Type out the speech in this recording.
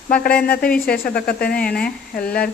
മക്കളെ, ഇന്നത്തെ വിശേഷം ഇതൊക്കെ തന്നെയാണ്. എല്ലാവർക്കും.